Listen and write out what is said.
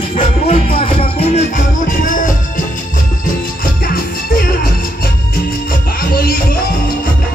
Se armó el pachangón esta noche. ¡Castígala! ¡Abuelito!